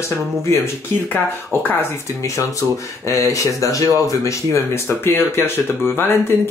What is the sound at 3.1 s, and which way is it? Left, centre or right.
Speech, left.